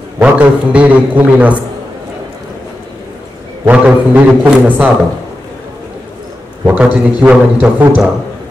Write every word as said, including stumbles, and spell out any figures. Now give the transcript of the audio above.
Mwaka elfu mbili kumi na mwaka elfu mbili kumi na saba wakati nikiwa najitafuta.